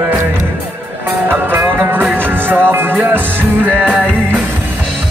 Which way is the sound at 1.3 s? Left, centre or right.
Right.